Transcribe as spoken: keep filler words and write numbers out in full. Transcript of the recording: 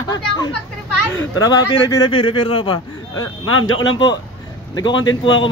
Hindi ako pagtripan. Tara pa, pira, pira, pira, pira pa. Eh, ma'am, joke lang po. Nagko-content po ako.